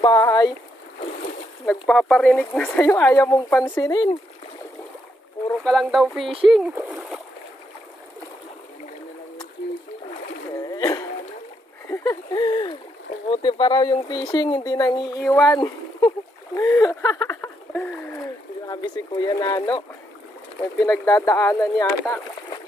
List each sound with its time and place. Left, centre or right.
0.0 s speech: centre
1.7 s speech: centre
5.6 s speech: centre
10.5 s a sound: centre
13.3 s speech: centre
20.8 s speech: centre